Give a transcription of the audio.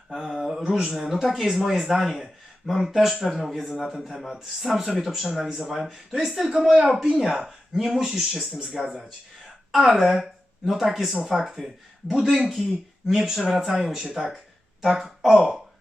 Różne. No takie jest moje zdanie. Mam też pewną wiedzę na ten temat. Sam sobie to przeanalizowałem. To jest tylko moja opinia. Nie musisz się z tym zgadzać. Ale no takie są fakty. Budynki nie przewracają się tak, tak o.